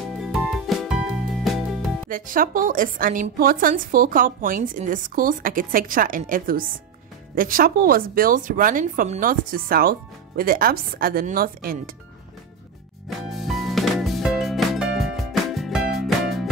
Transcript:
The chapel is an important focal point in the school's architecture and ethos. The chapel was built running from north to south, with the apse at the north end.